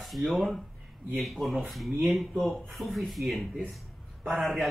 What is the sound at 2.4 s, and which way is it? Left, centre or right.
Speech, centre.